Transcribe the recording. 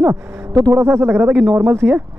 ना, तो थोड़ा सा ऐसा लग रहा था कि नॉर्मल सी है।